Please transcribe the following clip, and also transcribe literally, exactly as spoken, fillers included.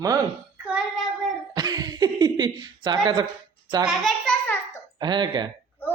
मग? खोल रबर. चाकाचा चाक. कागदचाच असतो. हा का?